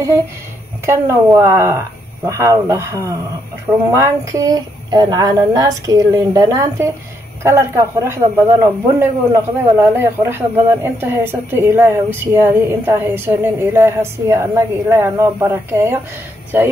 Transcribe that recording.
Kanna waa, maxaa la dhahaa, rumaankii, cananaaskii iyo liin dhanaantii. Kalarka quruxda badan oo bunigu noqday. Walaalahii quruxda badan, inta haysata Ilaaha u siyaadiya, intaa haysanin Ilaah ha siiya, annaga Ilaah noo barakeeyo.